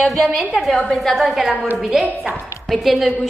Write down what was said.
E ovviamente abbiamo pensato anche alla morbidezza, mettendo i